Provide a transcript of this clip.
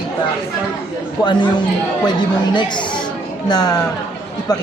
Kung ano yung pwede mong next na ipakita.